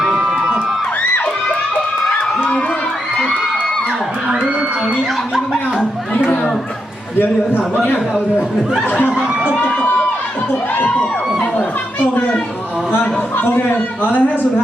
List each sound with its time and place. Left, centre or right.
0.2 s crowd: centre
4.3 s a sound: right
10.5 s a man's voice: left
12.9 s a man's voice: left
13.7 s a man's voice: left